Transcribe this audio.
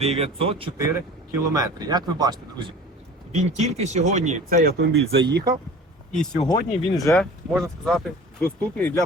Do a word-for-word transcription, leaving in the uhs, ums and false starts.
дев'ятсот чотири кілометри. Як ви бачите, друзі, він тільки сьогодні цей автомобіль заїхав, і сьогодні він вже, можна сказати, доступний для.